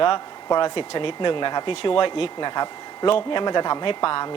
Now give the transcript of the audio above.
ปรสิตชนิดหนึ่งนะครับที่ชื่อว่าอิกนะครับโรคนี้มันจะทำให้ปลา